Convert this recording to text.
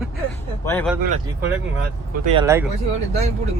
પછી ભરત પેલા ચીખો લાગ્યું, હા, તો યાર લાગ્યું. પછી ઓલી દહીં પૂરી.